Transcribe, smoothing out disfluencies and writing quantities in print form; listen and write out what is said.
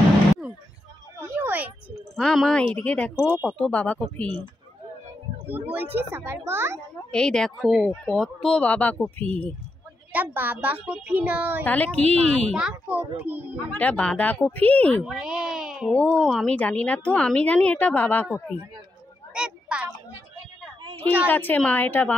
কি হয়েছে? মা মা, এইদিকে দেখো কত বাবা কফি। কি বলছিস আবার বল। এই দেখো কত বাবা কফি। এটা বাবা কফি নয়। তাহলে কি? বাঁধা কফি। এটা বাঁধা কফি? হ্যাঁ। ও, আমি জানি না তো, আমি জানি এটা বাবা কফি। ঠিক আছে মা, এটা।